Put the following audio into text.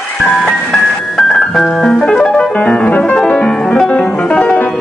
(no speech)